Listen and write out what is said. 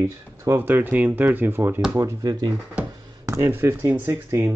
12, 13, 13, 14, 14, 15, and 15, 16.